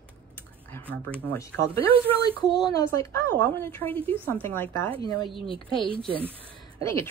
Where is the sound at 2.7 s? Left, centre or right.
Centre.